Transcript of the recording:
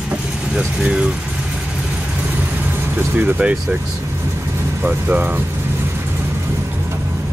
Just do the basics. But.